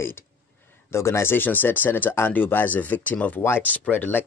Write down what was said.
The organization said Senator Andy Uba is a victim of widespread